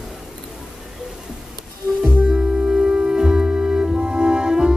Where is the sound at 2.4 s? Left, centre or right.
Right.